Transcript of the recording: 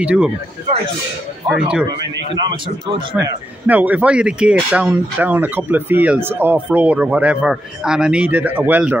Doable. Very doable. Very doable. I mean, the economics are good there. Now, if I had a gate down a couple of fields off road or whatever, and I needed a welder,